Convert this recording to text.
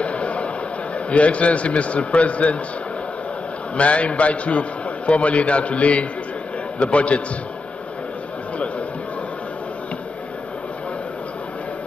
Your Excellency, Mr. President, may I invite you formally now to lay the budget.